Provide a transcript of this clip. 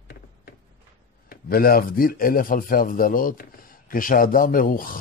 ולהבדיל אלף אלפי הבדלות, כשאדם מרוחק.